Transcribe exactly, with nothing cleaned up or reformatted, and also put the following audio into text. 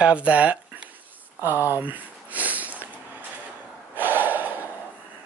Have that. Um,